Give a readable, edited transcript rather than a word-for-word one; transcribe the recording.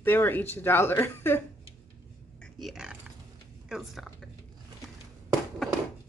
They were each $1. Yeah, it was $1.